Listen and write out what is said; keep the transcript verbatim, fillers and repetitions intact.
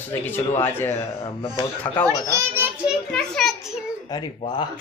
सोचा कि चलो आज मैं बहुत थका हुआ था। अरे वाह।